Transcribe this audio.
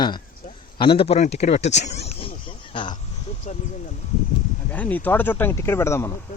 Anantapuram ticket పెట్టచ్చు. నీ తోట చుట్టానికి టికెట్ పెడదాం మనం.